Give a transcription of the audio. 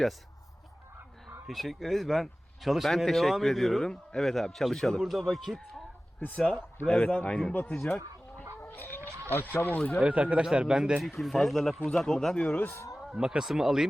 Teşekkür ederiz. Ben çalışmaya devam Ben teşekkür ediyorum. Evet abi, çalışalım. Çünkü burada vakit kısa. Birazdan aynen. gün batacak. Akşam olacak. O yüzden Evet arkadaşlar, ben de hızlı bir şekilde fazla lafı uzatmadan topluyoruz. Makasımı alayım.